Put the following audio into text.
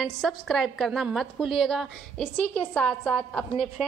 And subscribe करना मत भूलिएगा। इसी के साथ साथ अपने फ्रेंड।